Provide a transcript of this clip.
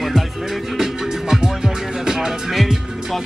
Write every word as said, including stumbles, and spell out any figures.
Dice Vintage. These my boys right here. That's, uh, that's Manny, the